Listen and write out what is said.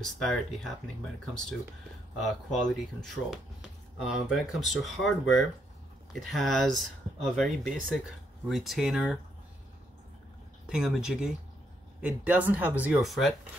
Disparity happening when it comes to quality control. When it comes to hardware, it has a very basic retainer thingamajiggy. It doesn't have a zero fret.